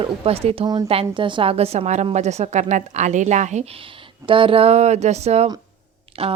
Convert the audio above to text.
उपस्थित होऊन त्यांचं स्वागत समारंभ जसं करण्यात आलेला आहे. तर जसं.